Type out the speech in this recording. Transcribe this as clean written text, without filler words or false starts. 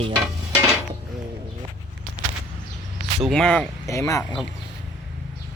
นี่ครับ โอ้ สูงมากใหญ่มากครับ